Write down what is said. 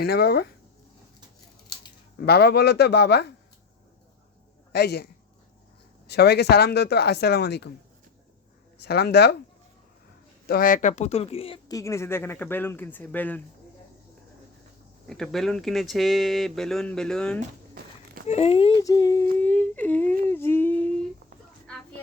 না বাবা, বাবা বলো তো বাবা। এই যে সবাইকে সালাম দাও তো, আসসালামু আলাইকুম সালাম দাও তো। হয় একটা পুতুল কি কিনেছে দেখেন, একটা বেলুন কিনছে, বেলুন, একটা বেলুন কিনেছে, বেলুন বেলুন। এই যে, এই যে।